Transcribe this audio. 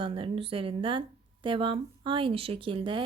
Üzerinden devam. Aynı şekilde.